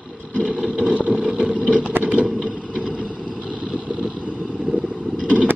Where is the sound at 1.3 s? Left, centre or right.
Right.